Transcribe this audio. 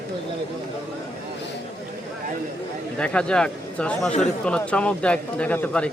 দেখা যাক চশমা শরীফ কোনো চমক দেখাতে পারে।